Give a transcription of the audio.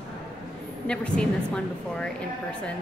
Never seen this one before in person.